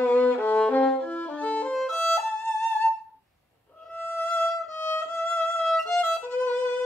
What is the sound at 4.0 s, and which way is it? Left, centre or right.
Violin, left.